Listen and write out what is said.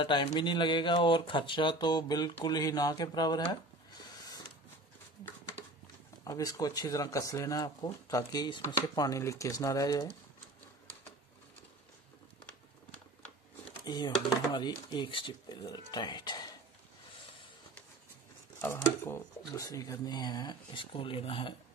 Time भी नहीं लगेगा और खर्चा तो बिल्कुल ही ना के बराबर है। अब इसको अच्छी तरह कस लेना है आपको, ताकि इसमें से पानी लीकेज ना रह जाए। ये हो गई हमारी एक स्ट्रिप इधर टाइट। अब हमको दूसरी करनी है, इसको लेना है।